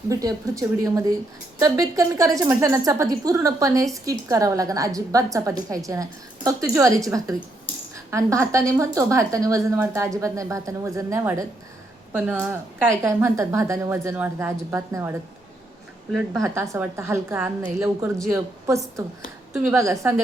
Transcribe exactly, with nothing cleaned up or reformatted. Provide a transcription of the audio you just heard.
भेटूया पुढच्या व्हिडिओमध्ये. तब्येत कमी करायची म्हटलं ना, चपाती पूर्णपणे स्किप करावं लागेल. अजिबात चपाती खायची नाही, फक्त ज्वारीची भाकरी. आणि भाताने म्हणतो भाताने वजन वाढतं, अजिबात नाही, भाताने वजन नाही वाढत. पण अं, काय काय म्हणतात भाताने वजन वाढतं, अजिबात नाही वाढत. उलट भात असं वाटतं हलका अन्न नाही, लवकर जे पचतं. तुम्ही बघा संध्या.